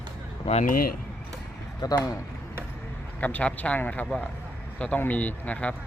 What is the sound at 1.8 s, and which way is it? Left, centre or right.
Speech, left.